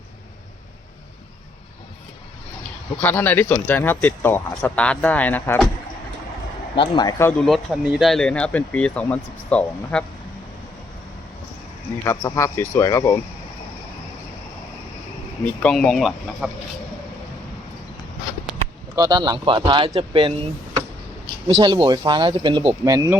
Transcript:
ลูกค้าท่านใดที่สนใจนะครับ ติดต่อหาสตาร์ทได้นะครับ นัดหมายเข้าดูรถคันนี้ได้เลยนะครับ เป็นปี 2012 นะครับ นี่ครับสภาพสวยๆครับผม มีกล้องมองหลังนะครับ แล้วก็ด้านหลังฝาท้ายจะเป็น ไม่ใช่ระบบไฟฟ้านะจะเป็นระบบแมนนวล